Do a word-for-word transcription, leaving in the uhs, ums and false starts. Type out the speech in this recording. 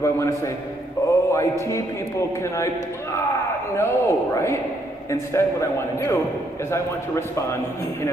Do I want to say, oh, I T people, can I, ah, no, right? Instead, what I want to do is I want to respond in a